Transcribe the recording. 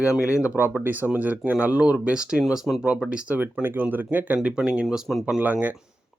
அருகாமையிலேயே இந்த ப்ராப்பர்ட்டிஸ் அமைஞ்சிருக்குங்க. நல்ல ஒரு best investment properties தான் விற்பனைக்கு வந்திருக்குங்க. கண்டிப்பாக நீங்கள் இன்வெஸ்ட்மெண்ட் பண்ணலாங்க.